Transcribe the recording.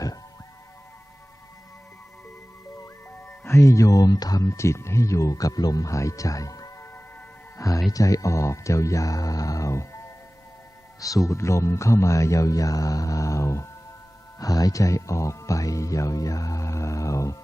ให้โยมทำจิตให้อยู่กับลมหายใจ หายใจออกยาวๆ สูดลมเข้ามายาวๆ หายใจออกไปยาวๆ